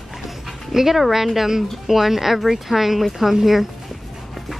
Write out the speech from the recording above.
We get a random one every time we come here.